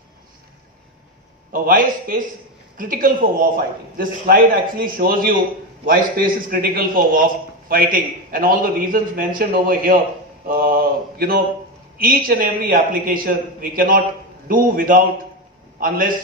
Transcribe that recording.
Now, why is space critical for warfighting? This slide actually shows you why space is critical for warfighting and all the reasons mentioned over here. Each and every application we cannot do without unless